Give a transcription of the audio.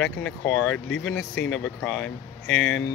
Wrecking the car, leaving the scene of a crime, and